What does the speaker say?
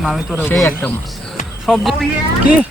আমি তোরে সেই একটা মাছ। সব কি?